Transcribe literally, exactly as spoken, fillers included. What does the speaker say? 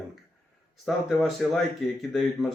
Ставте ваші лайки, які дають можливість.